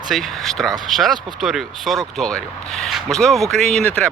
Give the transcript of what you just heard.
Цей штраф. Ще раз повторюю, 40 доларів. Можливо, в Україні не треба.